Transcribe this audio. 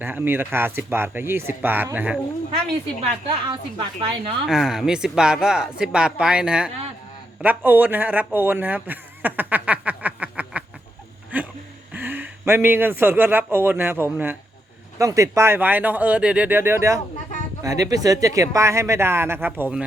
นะฮะมีราคา 10 บาทกับ 20 บาทนะฮะ ถ้ามี10 บาทก็เอา10 บาทไปเนาะ มี 10 บาทก็ 10 บาทไปนะฮะ จ้า รับโอนนะฮะรับโอนนะครับ ไม่มีเงินสดก็รับโอนนะครับผมนะฮะต้องติดป้ายไว้เนาะเออเดี๋ยวเดี๋ยวเดี๋ยวเดี๋ยวเดี๋ยว นะคะ นะเดี๋ยวพี่เสือจะเขียนป้ายให้แม่ดานะครับผมนะ